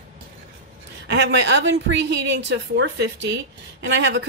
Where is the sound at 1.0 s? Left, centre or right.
Right.